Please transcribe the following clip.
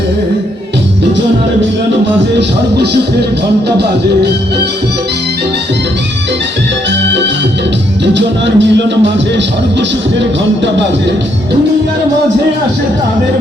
দুজনার মিলন মাঝে সর্বসুখের ঘন্টা বাজে, দুজনার মিলন মাঝে সর্বসুখের ঘন্টা বাজে, দুনিয়ার মাঝে আসে তাদের।